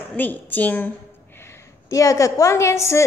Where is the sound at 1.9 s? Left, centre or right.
Left.